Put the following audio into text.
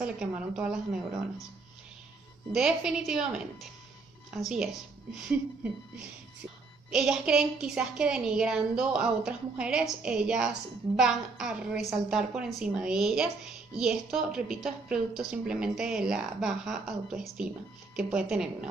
Se le quemaron todas las neuronas. Definitivamente. Así es. Ellas creen quizás que denigrando a otras mujeres, ellas van a resaltar por encima de ellas. Y esto, repito, es producto simplemente de la baja autoestima que puede tener una.